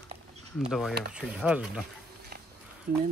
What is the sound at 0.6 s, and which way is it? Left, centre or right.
Speech, centre.